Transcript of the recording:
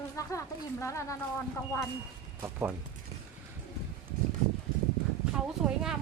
ลักษณะจะอิ่มแล้วนะนอนกลางวัน พักผ่อน เขาสวยงาม